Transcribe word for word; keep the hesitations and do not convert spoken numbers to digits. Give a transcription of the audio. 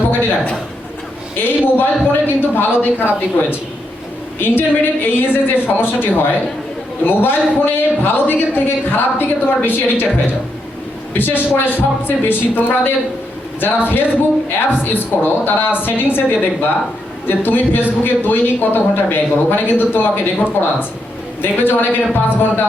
পকেটে রাখবা। এই মোবাইল ফোনে কিন্তু ভালো দিক, খারাপ দিক রয়েছে। ইন্টারমিডিয়েট এই এজে যে সমস্যাটি হয়, মোবাইল ফোনে ভালো দিকের থেকে খারাপ দিকে তোমার বেশি এডিক্টেড হয়ে যাও। বিশেষ করে সবচেয়ে বেশি তোমাদের যারা Facebook apps use করো, তারা সেটিংসে দিয়ে দেখবা যে তুমি ফেসবুকে দৈনিক কত ঘন্টা ব্যয় করো। ওখানে কিন্তু তোমাকে রেকর্ড করা আছে। দেখবে যে অনেকের পাঁচ ঘন্টা।